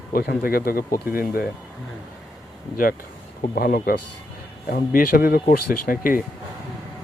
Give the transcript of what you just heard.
ওইখান থেকে তোকে প্রতিদিন দেয়। হ্যাঁ। যাক, খুব ভালো কাজ। এখন বিয়ে শাদী তো করছিস নাকি?